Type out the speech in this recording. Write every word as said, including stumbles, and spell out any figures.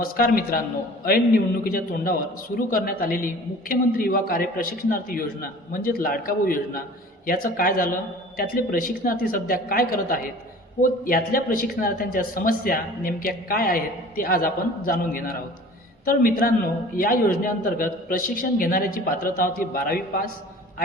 नमस्कार मित्रांनो, ऐन निवडणुकीच्या तोंडावर सुरू करण्यात आलेली मुख्यमंत्री युवा कार्य प्रशिक्षणार्थी योजना म्हणजेच लाडका भाऊ योजना याचं काय झालं, त्यातले प्रशिक्षणार्थी सध्या काय करत आहेत व यातल्या प्रशिक्षणार्थ्यांच्या समस्या नेमक्या काय आहेत ते आज आपण जाणून घेणार आहोत. तर मित्रांनो, या योजनेअंतर्गत प्रशिक्षण घेणाऱ्याची पात्रता होती बारावी पास.